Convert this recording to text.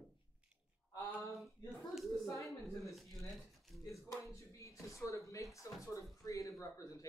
Your first assignment in this unit is going to be to sort of make some sort of creative representation.